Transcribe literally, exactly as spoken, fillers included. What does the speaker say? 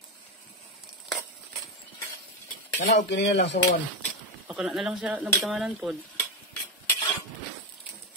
Kana og kini lang sa kuan. Ako na na lang siya nabutanganan pod.